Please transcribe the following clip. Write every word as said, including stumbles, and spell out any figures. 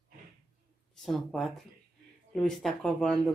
Ci sono quattro. Lui sta covando.